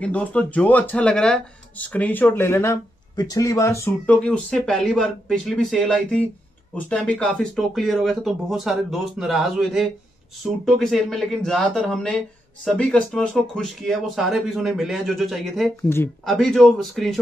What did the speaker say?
लेकिन दोस्तों जो अच्छा लग रहा है स्क्रीनशॉट ले लेना। पिछली बार सूटों की, उससे पहली बार पिछली भी सेल आई थी, उस टाइम भी काफी स्टॉक क्लियर हो गया था, तो बहुत सारे दोस्त नाराज हुए थे सूटों की सेल में। लेकिन ज्यादातर हमने सभी कस्टमर्स को खुश किया, वो सारे पीस उन्हें मिले हैं जो जो चाहिए थे। जी। अभी जो स्क्रीनशॉट।